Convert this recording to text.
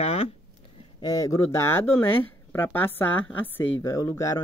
Cá, grudado, né? Para passar a seiva. É o lugar